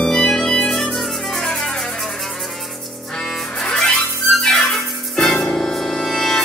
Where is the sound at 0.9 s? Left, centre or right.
Centre.